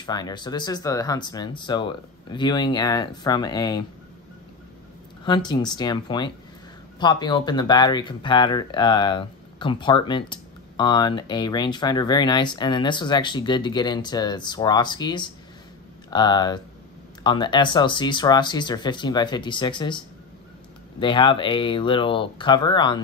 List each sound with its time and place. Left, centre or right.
0.0 s speech: centre
5.5 s speech: centre
21.0 s speech: centre